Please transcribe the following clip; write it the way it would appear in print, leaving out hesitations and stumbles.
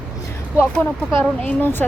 Wa ko nagpakaron inon sa.